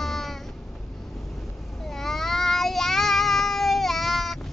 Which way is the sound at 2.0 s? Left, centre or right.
Centre.